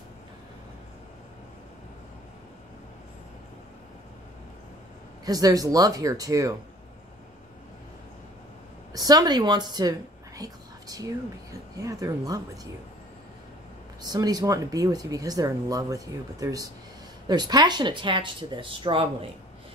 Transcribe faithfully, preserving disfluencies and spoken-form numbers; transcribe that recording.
Because there's love here too. Somebody wants to make love to you because, yeah, they're in love with you. Somebody's wanting to be with you because they're in love with you, but there's, there's passion attached to this strongly.